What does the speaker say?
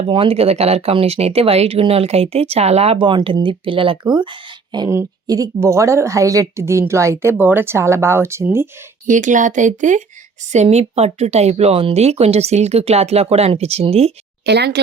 బాగుంది కదా colour combination అయితే. వైట్ ఉన్న వాళ్ళకైతే చాలా బాగుంటుంది పిల్లలకు. అండ్ ఇది బార్డర్ హైలైట్ దీంట్లో అయితే బార్డర్ చాలా బాగా వచ్చింది. ఈ క్లాత్ అయితే సెమీ పట్టు టైప్ లో ఉంది, కొంచెం సిల్క్ క్లాత్ లా కూడా అనిపించింది. ఎలాంటి.